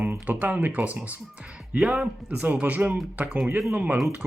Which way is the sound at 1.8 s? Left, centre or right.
Right.